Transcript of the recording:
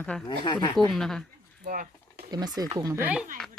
นะคะคุณกุ้งนะคะ เดี๋ยวมาซื้อกุ้งนะเพิ่น